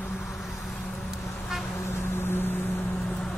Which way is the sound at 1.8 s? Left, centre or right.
Left.